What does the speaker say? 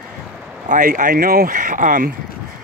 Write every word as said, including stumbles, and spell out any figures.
I, I know um,